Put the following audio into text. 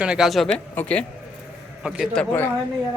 কাজ হবে। ওকে ওকে, তারপরে।